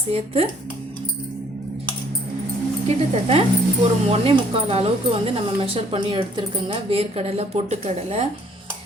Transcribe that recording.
சேர்த்து கிட்டத்தட்ட ஒரு 1.75 அளவுக்கு வந்து நம்ம மெஷர் பண்ணி எடுத்துருக்கோங்க. வேர்க்கடலை, பொட்டுக்கடலை.